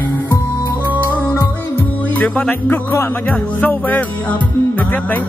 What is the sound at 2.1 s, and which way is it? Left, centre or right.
Music, centre.